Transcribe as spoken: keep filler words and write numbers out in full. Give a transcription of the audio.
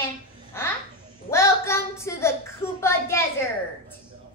Huh? Welcome to the Koopa Desert.